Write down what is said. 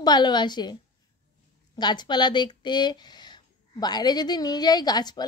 ভালোবাসে গাছপালা দেখতে। বাইরে যদি নিয়ে যাই গাছপালা।